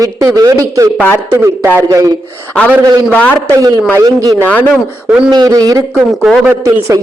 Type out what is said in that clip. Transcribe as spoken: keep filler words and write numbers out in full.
விட்டு வேடிக்கை பார்த்து விட்டார்கள். அவர்களின் வார்த்தையில் மயங்கி நானும் உன் மீது இருக்கும் கோபத்தில் செய்ய.